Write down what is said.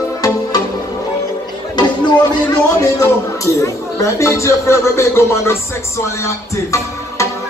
Me know, me know, me know. Yeah. My DJ for every big woman who's sexually active.